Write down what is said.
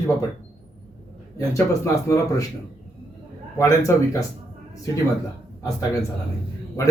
बापट यांच्यापासून असणारा प्रश्न, वाड्यांचा विकास सिटीमधला आज तागायत झाला नाही. वाड्या.